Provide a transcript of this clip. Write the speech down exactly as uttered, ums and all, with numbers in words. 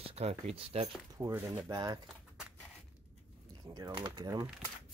Concrete steps poured in the back. You can get a look at them.